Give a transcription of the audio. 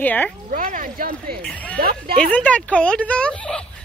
Here. Run and jump in. Duck down. Isn't that cold though?